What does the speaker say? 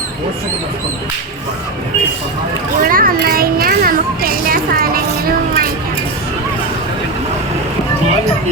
ഇവിടെ വന്നു കഴിഞ്ഞാൽ നമുക്ക് എല്ലാ സാധനങ്ങളും വാങ്ങിക്കാം.